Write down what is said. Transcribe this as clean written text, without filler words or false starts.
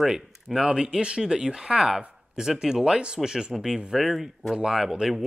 Now the issue that you have is that the light switches will be very reliable. They